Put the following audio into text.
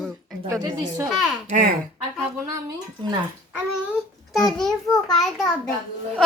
একটা দিছো? হ্যাঁ। আর খাবো না আমি। না। আমি তোদের ফোকাল তবে।